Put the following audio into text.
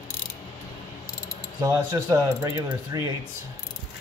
So that's just a regular 3/8.